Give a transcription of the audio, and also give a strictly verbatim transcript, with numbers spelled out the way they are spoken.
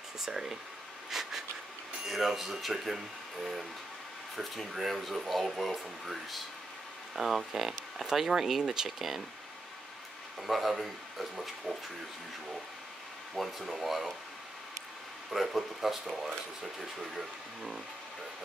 Okay, sorry. Eight ounces of chicken and fifteen grams of olive oil from Greece. Oh, okay. I thought you weren't eating the chicken. I'm not having as much poultry as usual, once in a while. But I put the pesto on it, so it's gonna taste really good. Mm-hmm. Okay.